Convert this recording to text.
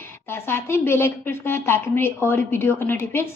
साथ ही bell icon press करना ताकि मेरी और वीडियो का नोटिफिकेशन।